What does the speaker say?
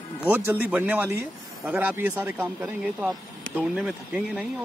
बहुत जल्दी बढ़ने वाली है। अगर आप ये सारे काम करेंगे तो आप दौड़ने में थकेंगे नहीं।